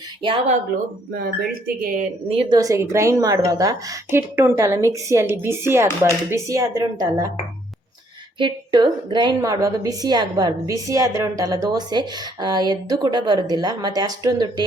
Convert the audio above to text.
ಯಾವಾಗಲೂ ಬೆಳ್ತಿಗೆ ನೀರು ದೋಸೆಗೆ ಗ್ರೈಂಡ್ ಮಾಡುವಾಗ ಹಿಟ್ಟುಂಟಲ್ಲ, ಮಿಕ್ಸಿಯಲ್ಲಿ ಬಿಸಿ ಆಗಬಾರ್ದು. ಬಿಸಿ ಆದರೆ ಉಂಟಲ್ಲ, ಹಿಟ್ಟು ಗ್ರೈಂಡ್ ಮಾಡುವಾಗ ಬಿಸಿ ಆಗಬಾರ್ದು. ಬಿಸಿ ಆದರೆ ಉಂಟಲ್ಲ, ದೋಸೆ ಎದ್ದು ಕೂಡ ಬರುವುದಿಲ್ಲ ಮತ್ತು ಅಷ್ಟೊಂದು.